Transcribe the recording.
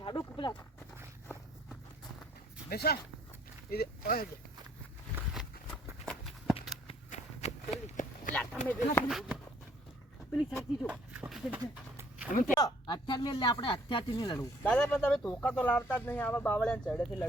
હાડો પેલા. બેસા એ ઓય. લા તમે પેલી સાચી જો. હથિયાર મેલ લે, આપણે હથિયારથી નહીં લડવું. દાદા, પણ તમે ધોકા તો લાવતા જ નહીં, આવા બાવળિયા ચડેથી.